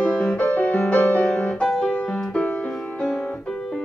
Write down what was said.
(no speech)